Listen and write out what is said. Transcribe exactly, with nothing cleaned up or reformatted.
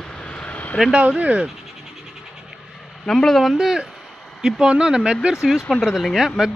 ரெண்டாவது நம்மளதை வந்து இப்போ வந்து அந்த மெக்கர்ஸ் யூஸ் பண்ணுறது இல்லைங்க. மெக்.